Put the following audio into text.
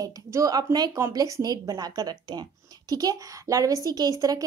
जो अपना एक कॉम्प्लेक्स नेट बनाकर रखते हैं, ठीक है। लार्वेसी के इस तरह के।